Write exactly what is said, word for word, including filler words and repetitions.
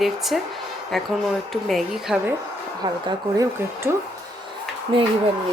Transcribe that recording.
দেখছে। এখন ও একটু ম্যাগি খাবে, হালকা করে ওকে একটু ম্যাগি বানিয়ে।